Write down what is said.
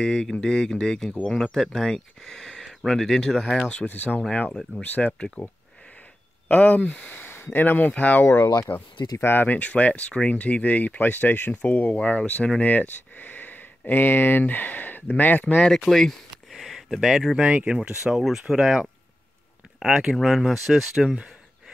Dig and dig and dig and go on up that bank, run it into the house with its own outlet and receptacle. And I'm on power of like a 55-inch flat screen TV, PlayStation 4, wireless internet. And mathematically, the battery bank and what the solar's put out, I can run my system.